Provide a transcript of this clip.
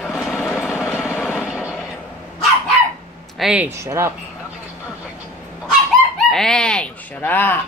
Hey, shut up. Hey, shut up.